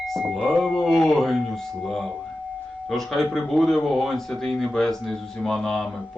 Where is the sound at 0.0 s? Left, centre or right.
Centre.